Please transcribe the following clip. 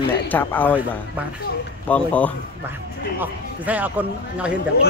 អ្នកចាប់ឲ្យបាទ បាទ បងប្រុស បាទអរពិសេសអរគុណញ៉ាហ៊ានប្រាប់។